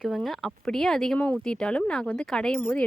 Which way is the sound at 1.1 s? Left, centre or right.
Left.